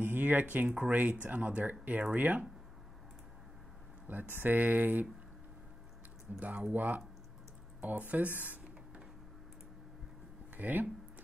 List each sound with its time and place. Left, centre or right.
0.0 s a sound: right
0.7 s speech: right
4.1 s speech: right
6.4 s speech: right
10.5 s speech: right